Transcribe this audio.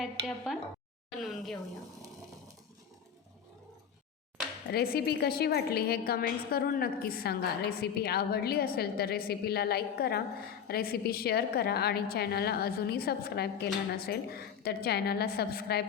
आहेत ते आपण बनवून घेऊया. रेसिपी कशी वाटली हे कमेंट्स करून नक्कीच सांगा. रेसिपी आवडली असेल तर रेसिपीला लाईक करा, रेसिपी शेअर करा आणि चॅनलला अजूनही सबस्क्राईब केलं नसेल तर चॅनलला सबस्क्राईब.